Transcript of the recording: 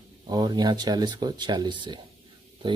और यहाँ 46 को 46 से। तो।